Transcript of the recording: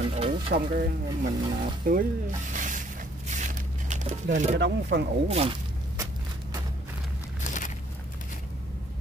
Mình ủ xong cái mình tưới lên cái đống phân ủ của mình.